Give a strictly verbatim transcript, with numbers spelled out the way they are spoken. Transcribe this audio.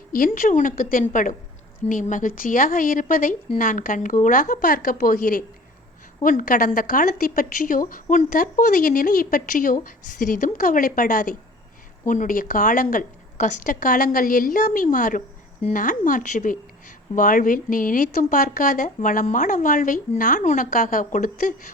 என்று உனக்கு தென்படும். நீ மகிழ்ச்சியாக இருப்பதை நான் கண்கூடாக பார்க்கப் போகிறேன். உன் கடந்த காலத்தை பற்றியோ உன் தற்போதைய நிலையை பற்றியோ சிறிதும் கவலைப்படாதே. உன்னுடைய காலங்கள், கஷ்ட காலங்கள் எல்லாமே மாறும். நான் மாற்றுவேன். வாழ்வில் நீ நினைத்தும் பார்க்காத வளமான வாழ்வை நான் உனக்காக கொடுத்து.